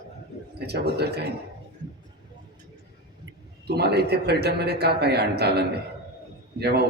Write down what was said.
त्याच्याबद्दल काही नाही. तुम्हाला इथे फलटणमध्ये का काही आणता आलं नाही जेव्हा?